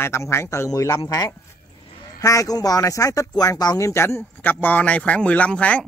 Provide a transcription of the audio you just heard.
Tầm khoảng từ 15 tháng. Hai con bò này sái tích hoàn toàn nghiêm chỉnh. Cặp bò này khoảng 15 tháng.